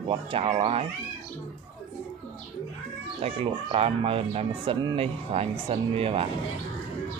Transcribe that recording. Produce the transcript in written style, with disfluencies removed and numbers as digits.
វត្តចោលហើយតែគេលក់ប្រើម៉ឺនតែម៉ាស៊ីននេះកន្លែងម៉ាស៊ីនវាបាទ។